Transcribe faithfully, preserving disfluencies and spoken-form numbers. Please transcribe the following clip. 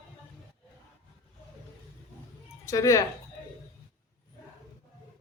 Chere ya.